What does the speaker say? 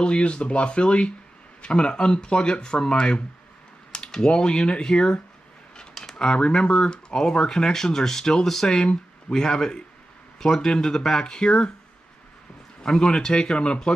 Use the Blafili. I'm going to unplug it from my wall unit here. Remember, all of our connections are still the same. We have it plugged into the back here. I'm going to take and I'm going to plug